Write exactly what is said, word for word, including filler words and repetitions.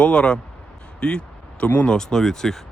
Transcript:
Долара. І тому на основі цих